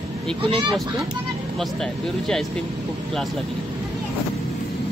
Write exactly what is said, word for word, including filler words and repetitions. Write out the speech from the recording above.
एकूण एक वस्तू मस्त आहे. पेरूची आईस्क्रीम खूप क्लास लागली.